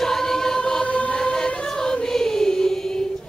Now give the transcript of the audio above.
Shining above in the heavens for me.